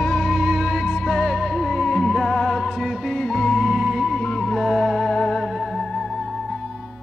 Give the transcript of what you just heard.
You expect me now to believe love?